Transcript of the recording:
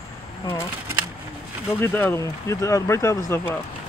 Go get the other one. Get the other, break the other stuff out.